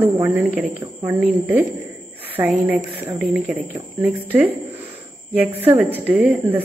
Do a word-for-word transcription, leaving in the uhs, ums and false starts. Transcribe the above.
ஒன்றுன்னு கிடைக்கும். One into sine x அப்படின்னு கிடைக்கும். நெக்ஸ்ட்டு எக்ஸை வச்சுட்டு இந்த.